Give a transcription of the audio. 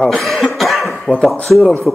وتقصيرا في.